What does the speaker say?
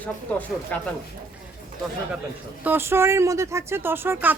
সব তসর কাতান, তসর কাতান সব। তসরের মধ্যে থাকছে, তসর।